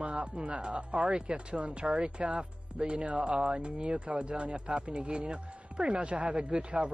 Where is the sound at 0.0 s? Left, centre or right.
Right.